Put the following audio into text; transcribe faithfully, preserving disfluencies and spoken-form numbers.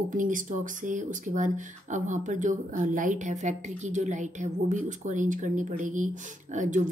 Opening stock से। उसके बाद अब वहाँ पर जो लाइट है, फैक्ट्री की जो लाइट है वो भी उसको अरेंज करनी पड़ेगी। जो।